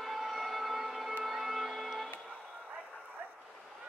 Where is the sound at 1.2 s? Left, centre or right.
Centre.